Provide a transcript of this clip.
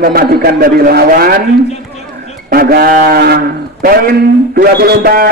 Mematikan dari lawan, maka poin 24.